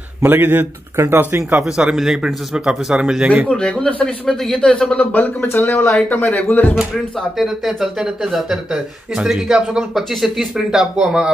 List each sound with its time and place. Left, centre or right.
0.2 s speech: right
2.0 s a man's voice: centre
3.4 s speech: centre
4.6 s speech: centre
5.1 s speech: left
7.2 s a man's voice: centre